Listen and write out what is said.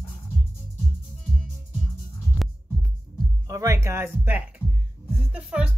All right, guys, back. This is the first